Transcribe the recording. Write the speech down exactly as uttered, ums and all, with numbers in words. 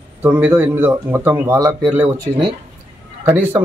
తొమ్మిదో ఎనిమిదో మొత్తం వాళ్ళ పేర్లే వచ్చినాయి. కనీసం.